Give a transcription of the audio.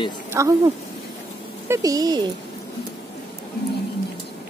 Oh, baby.